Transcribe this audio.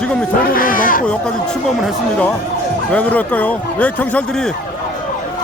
지금 도로를 넘고 여기까지 침범을 했습니다. 왜 그럴까요? 왜 경찰들이?